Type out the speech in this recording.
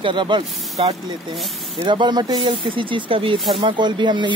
का रबड़ काट लेते हैं। ये रबड़ मटेरियल किसी चीज़ का भी, थर्माकोल भी हमने।